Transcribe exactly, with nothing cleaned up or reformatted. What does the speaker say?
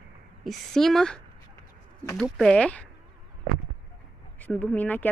Em cima do pé. Estão dormindo aqui.